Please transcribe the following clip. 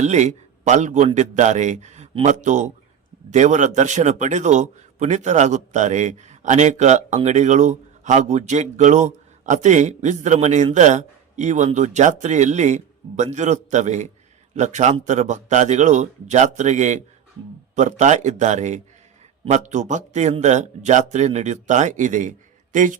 ಪಾಲ್ಗೊಂಡಿದ್ದಾರೆ ಮತ್ತು ದೇವರ ದರ್ಶನ ಪಡೆದು ಪುನೀತರಾಗುತ್ತಾರೆ. ಅನೇಕ ಅಂಗಡಿಗಳು ಹಾಗೂ ಜೇಗ್ಗಳು ಅತಿ ವಿಜೃಂಭಣೆಯಿಂದ ಈ ಒಂದು ಜಾತ್ರೆಯಲ್ಲಿ ಬಂದಿರುತ್ತವೆ. ಲಕ್ಷಾಂತರ ಭಕ್ತಾದಿಗಳು ಜಾತ್ರೆಗೆ ಬರ್ತಾ ಇದ್ದಾರೆ ಮತ್ತು ಭಕ್ತಿಯಿಂದ ಜಾತ್ರೆ ನಡೆಯುತ್ತಾ ಇದೆ. ತೇಜ್.